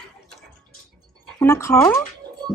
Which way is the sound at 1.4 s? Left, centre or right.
Centre.